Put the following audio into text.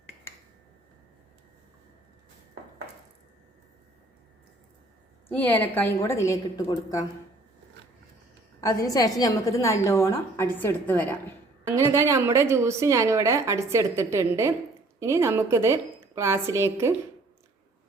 ഈ ഏലക്കായും കൂടെ ഇതിലേക്ക് ഇട്ട് കൊടുക്കാം. അതിനുശേഷം നമുക്കിത് നല്ലോണം അടിച്ചെടുത്ത് വരാം. അങ്ങനെ ഇതാ നമ്മുടെ ജ്യൂസ് ഞാനിവിടെ അടിച്ചെടുത്തിട്ടുണ്ട്. ഇനി നമുക്കിത് ഗ്ലാസ്സിലേക്ക്